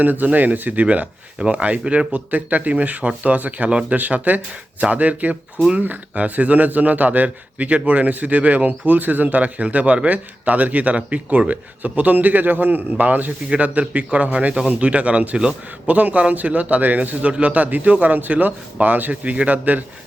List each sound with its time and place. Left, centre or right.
0.0 s a man's voice: right
1.4 s speech: right
3.7 s speech: right
3.9 s a man's voice: right